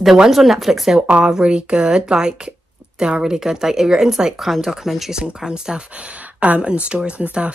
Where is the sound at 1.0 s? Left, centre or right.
Right.